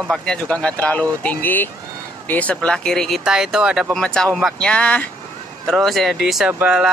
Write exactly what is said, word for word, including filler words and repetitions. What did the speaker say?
Ombaknya juga nggak terlalu tinggi. Di sebelah kiri kita itu ada pemecah ombaknya. Terus ya di sebelah